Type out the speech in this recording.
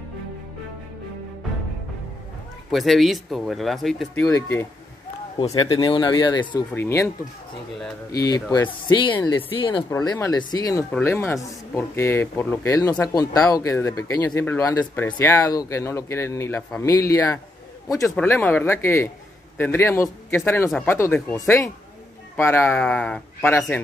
Pues he visto, ¿verdad? Soy testigo de que José ha tenido una vida de sufrimiento. Sí, claro. Y pues le siguen los problemas, le siguen los problemas, porque por lo que él nos ha contado, que desde pequeño siempre lo han despreciado, que no lo quieren ni la familia. Muchos problemas, ¿verdad? Que tendríamos que estar en los zapatos de José para sentir.